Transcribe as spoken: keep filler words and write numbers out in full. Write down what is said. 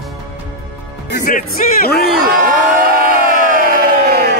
Vous êtes sûr? Oui.